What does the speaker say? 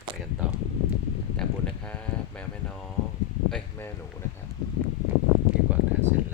ไปกันต่อ แต้มบุญนะครับ แมวแม่น้อง เอ้ยแม่หนูนะครับ เก็บกวาดทานเสร็จ